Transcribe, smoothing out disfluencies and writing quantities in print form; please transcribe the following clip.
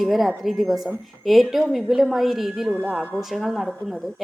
ശിവരാത്രി ദിവസം ഏറ്റവും വിപുലമായ രീതിയിലുള്ള ആഘോഷങ്ങൾ നടക്കുന്നത്.